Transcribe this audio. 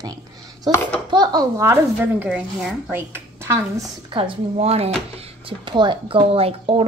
So let's put a lot of vinegar in here, like tons, because we want it to go like all